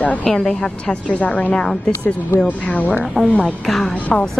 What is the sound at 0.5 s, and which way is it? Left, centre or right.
Speech, centre.